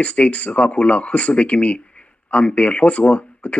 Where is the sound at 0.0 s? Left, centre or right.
Left.